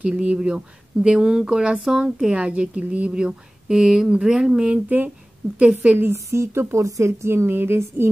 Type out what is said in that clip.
Equilibrio, de un corazón que haya equilibrio. Realmente te felicito por ser quien eres y